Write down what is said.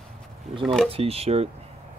Here's an old t-shirt.